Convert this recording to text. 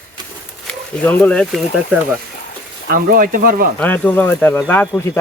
এই জঙ্গলে তুমি থাকতে পারবা। আমরাও হইতে পারবাম। হ্যাঁ, তোমরা হইতে পারবা, যা খুশি।